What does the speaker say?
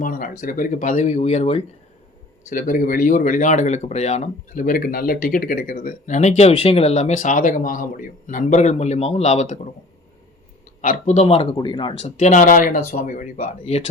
நாள். சில பேருக்கு பதவி உயர்வுகள், சில பேருக்கு வெளியூர் வெளிநாடுகளுக்கு பிரயாணம், சில பேருக்கு நல்ல டிக்கெட் கிடைக்கிறது. நினைக்க விஷயங்கள் எல்லாமே சாதகமாக முடியும். நண்பர்கள் மூலியமாகவும் லாபத்தை கொடுக்கும். அற்புதமாக இருக்கக்கூடிய நாள். சத்யநாராயண சுவாமி வழிபாடு ஏற்ற.